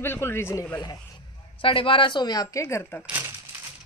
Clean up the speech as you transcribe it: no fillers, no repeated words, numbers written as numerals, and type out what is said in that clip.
बिल्कुल रीजनेबल है, 1250 में आपके घर तक।